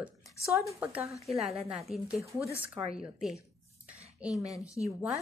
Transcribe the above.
So, anong pagkakakilala natin kay Judas Iscariot? Amen. He was